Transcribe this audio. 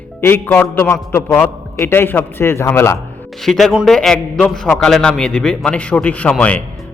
এই কর্দমাক্ত পথ, এটাই সবচেয়ে ঝামেলা। সীতাকুণ্ডে একদম সকালে নামিয়ে দিবে, মানে সঠিক সময়ে।